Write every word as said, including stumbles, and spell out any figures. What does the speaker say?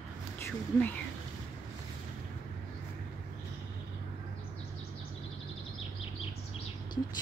Чудный.